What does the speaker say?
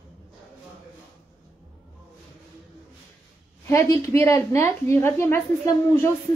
هذه الكبيرة البنات اللي غادية مع سلسلة موجه.